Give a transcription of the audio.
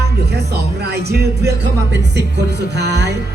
อยู่แค่ 2 รายชื่อเพื่อเข้ามาเป็น 10 คนสุดท้าย